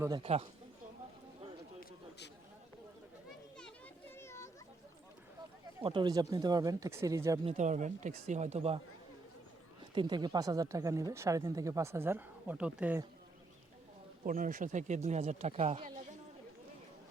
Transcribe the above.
দেখা। Auto reserve নিতে পারবেন, ট্যাক্সি রিজার্ভ নিতে পারবেন। ট্যাক্সি হয়তো বা 3 থেকে 5 হাজার টাকা নেবে, 3.5 থেকে 5 হাজার। অটোতে 1500 থেকে 2000 টাকা।